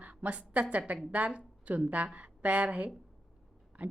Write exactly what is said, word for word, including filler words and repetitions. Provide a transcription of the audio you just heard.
मस्त चटकदार चुंदा तयार आहे.